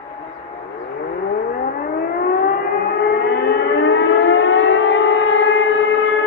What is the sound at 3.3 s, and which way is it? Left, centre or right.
Civil defense siren, left.